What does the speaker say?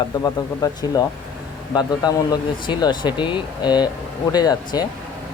বাধ্যবাধকতা ছিল, বাধ্যতামূলক যে ছিল সেটি উঠে যাচ্ছে।